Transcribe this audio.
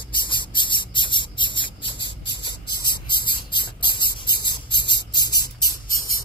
(no speech)